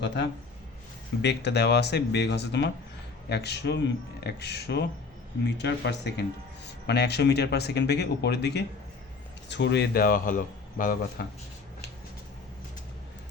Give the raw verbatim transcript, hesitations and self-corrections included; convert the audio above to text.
কথা। বেগটা দেওয়া আছে, বেগ হচ্ছে তোমার একশো একশো metre per second, মানে একশো metre per second বেগে উপরের দিকে ছড়িয়ে দেওয়া হলো। ভালো কথা।